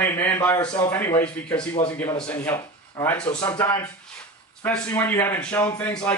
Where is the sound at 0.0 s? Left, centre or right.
Centre.